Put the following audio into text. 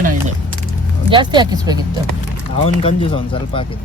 ಜಾಸ್ತಿ ಹಾಕಿಸ್ಬೇಕಿತ್ತು. ಅವನ್ ಕಂಜೂಸ್, ಒಂದ್ ಸ್ವಲ್ಪ ಹಾಕಿದ್ದು.